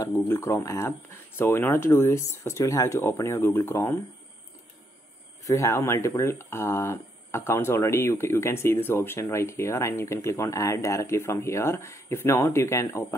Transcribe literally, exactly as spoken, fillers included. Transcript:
Google Chrome app. So in order to do this, first you will have to open your Google Chrome. If you have multiple uh, accounts already, you, you can see this option right here and you can click on add directly from here. If not, you can open.